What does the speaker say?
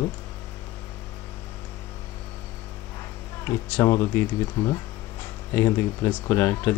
ইচ্ছা মতো দিয়ে দিবে তোমরা। এখান থেকে প্রেস করে আরেকটা।